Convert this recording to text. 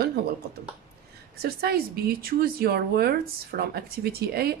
هو القطب. Exercise B: choose your words from activity A.